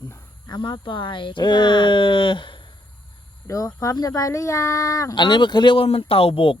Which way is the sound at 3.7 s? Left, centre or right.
Left.